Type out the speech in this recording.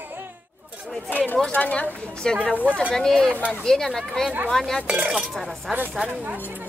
Tsy maintsy ianao zany a, izay raha ohatra zany hoe mandeha ny anankiray androany a, dia mifampizarazara zany.